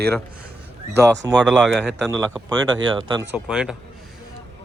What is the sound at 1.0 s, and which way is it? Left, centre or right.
Speech, centre.